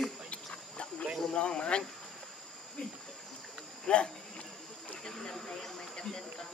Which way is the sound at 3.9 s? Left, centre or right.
Left.